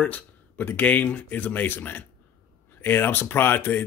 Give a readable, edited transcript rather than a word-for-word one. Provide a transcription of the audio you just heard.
But the game is amazing, man. And I'm surprised that